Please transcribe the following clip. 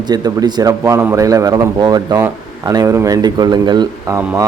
சேர்த்தபடி சிறப்பான முறையில் விரதம் போகட்டும். அனைவரும் வேண்டிக் கொள்ளுங்கள். ஆமாம்.